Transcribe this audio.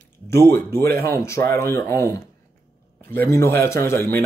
Do it. Do it at home. Try it on your own. Let me know how it turns out. You may